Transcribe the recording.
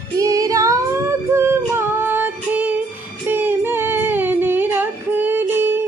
ये राख माथे पे मैंने रख ली।